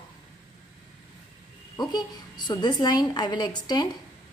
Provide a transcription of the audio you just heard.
Okay, so this line I will extend.